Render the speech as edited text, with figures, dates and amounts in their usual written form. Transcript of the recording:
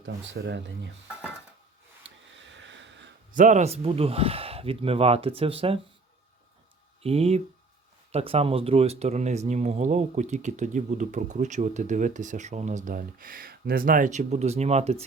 Там всередині. Зараз буду відмивати це все. І так само з другої сторони зніму головку, тільки тоді буду прокручувати, дивитися, що у нас далі. Не знаю, чи буду знімати.